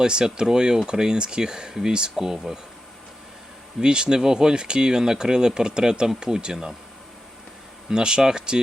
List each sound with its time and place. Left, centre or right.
0.0 s speech: centre
3.8 s speech: centre
7.9 s speech: centre